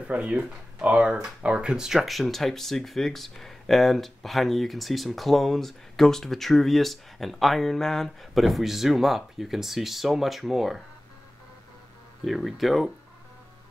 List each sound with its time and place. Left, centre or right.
0.1 s speech: centre
12.3 s speech: centre